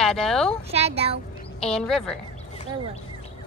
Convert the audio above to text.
Shadow. Shadow. And River. River.